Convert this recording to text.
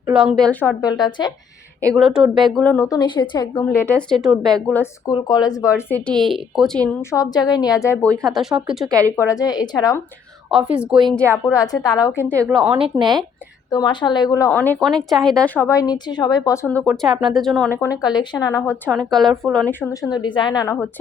Long belt, short belt আছে। এগুলো টোট ব্যাগগুলো নতুন এসেছে, একদম লেটেস্ট। এই টোট ব্যাগগুলো school, college, varsity, coaching সব জায়গায় নেওয়া যায়, বই খাতা সব কিছু ক্যারি করা যায়। এছাড়াও অফিস গোয়িং যে আপুরা আছে তারাও কিন্তু এগুলো অনেক নেয়। তো মাশাআল্লাহ এগুলো অনেক অনেক চাহিদা, সবাই নিচ্ছে, সবাই পছন্দ করছে। আপনাদের জন্য অনেক অনেক কালেকশন আনা হচ্ছে, অনেক কালারফুল, অনেক সুন্দর সুন্দর ডিজাইন আনা হচ্ছে।